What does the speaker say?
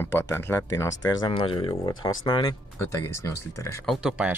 Patent lett, én azt érzem, nagyon jó volt használni. 5,8 literes autópályás.